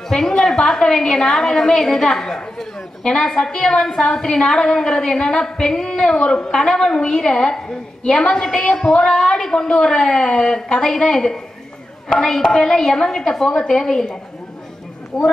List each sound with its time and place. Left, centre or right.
0.1 s a woman's voice: centre
12.6 s a woman's voice: centre
15.1 s a woman's voice: centre